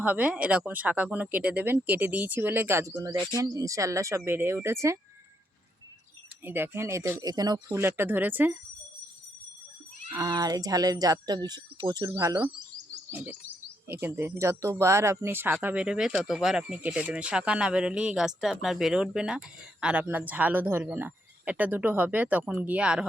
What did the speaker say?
হবে এরকম শাখাগুলো কেটে দেবেন। কেটে দিয়েছি বলে গাছগুলো দেখেন ইনশাল্লাহ সব বেড়ে উঠেছে। এই দেখেন, এতে এখানেও ফুল একটা ধরেছে। আর এই ঝালের জাতটা প্রচুর ভালো। এই দেখেন, এখান থেকে যতবার আপনি শাখা বেরোবে ততবার আপনি কেটে দেবেন। শাখা না বেরোলে এই গাছটা আপনার বেড়ে উঠবে না, আর আপনার ঝালও ধরবে না। একটা দুটো হবে তখন গিয়ে আর।